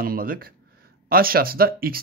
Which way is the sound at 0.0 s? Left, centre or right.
Right.